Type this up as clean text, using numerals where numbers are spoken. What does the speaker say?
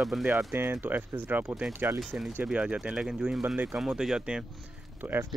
बंदे आते हैं तो FPS drop होते हैं, 40 से नीचे भी आ जाते हैं, लेकिन जो ही बंदे कम होते जाते हैं तो FPS।